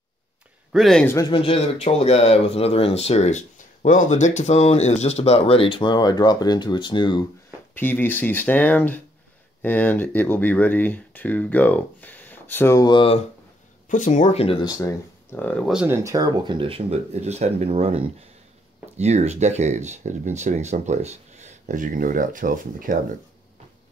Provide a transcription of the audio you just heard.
Greetings, Benjamin J. the Victrola Guy with another in the series. Well, the Dictaphone is just about ready. Tomorrow I drop it into its new PVC stand, and it will be ready to go. So, put some work into this thing. It wasn't in terrible condition, but it just hadn't been run in years, decades. It had been sitting someplace, as you can no doubt tell from the cabinet.